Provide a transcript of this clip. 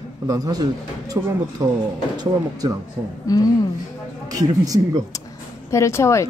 난 사실 초반부터 초밥 먹진 않고 기름진 거. 배를 채워.